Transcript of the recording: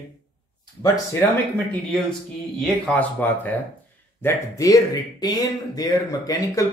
But ceramic materials की ये खास बात है that they retain their mechanical.